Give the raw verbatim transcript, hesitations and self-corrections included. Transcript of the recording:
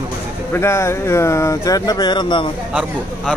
പിന്നെ ചേട്ടന്റെ പേരെന്താണ്? അർബു.